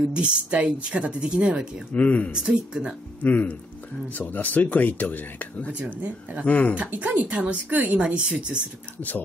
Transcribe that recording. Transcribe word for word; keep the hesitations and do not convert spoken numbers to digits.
律したい生き方ってできないわけよ。うん。ストイックな。うん。うん。そうだ、ストイックがいいってわけじゃないけどね。もちろんね。だから、うんたいかに楽しく今に集中するか。そ。